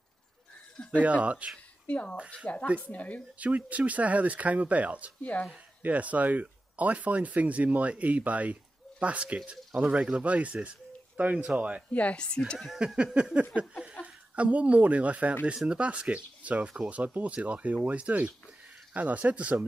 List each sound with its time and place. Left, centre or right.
1.0 s speech: right
1.9 s speech: left
3.3 s speech: right
5.2 s speech: left
5.8 s speech: right
11.9 s speech: left
12.7 s speech: right
15.5 s speech: centre
15.8 s speech: right